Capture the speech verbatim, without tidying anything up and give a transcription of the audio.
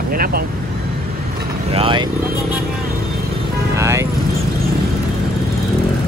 Cái nắp không? Rồi. Rồi.